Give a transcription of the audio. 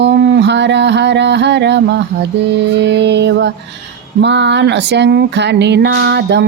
హర హర హర మహదేవ. శంఖ నినాదం.